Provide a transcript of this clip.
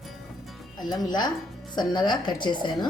అల్లం ఇలా సన్నగా కట్ చేశాను.